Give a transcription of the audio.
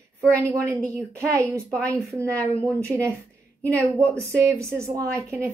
For anyone in the UK who's buying from there and wondering if, you know, what the service is like and if